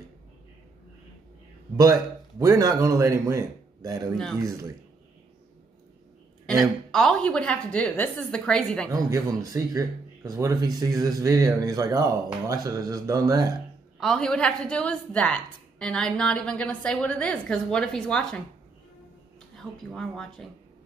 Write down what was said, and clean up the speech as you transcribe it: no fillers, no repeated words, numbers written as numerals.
But we're not going to let him win that easily. And all he would have to do, this is the crazy thing. Don't give him the secret, because what if he sees this video and he's like, oh, well, I should have just done that. All he would have to do is that. And I'm not even going to say what it is, because what if he's watching? I hope you are watching.